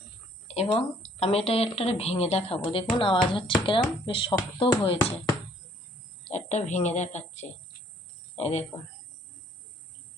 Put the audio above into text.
এবং আমি এটা একটা ভেঙে দেখাবো। দেখুন আওয়াজ হচ্ছে কিরম, বেশ শক্ত হয়েছে। একটা ভেঙে দেখাচ্ছি, এই দেখুন।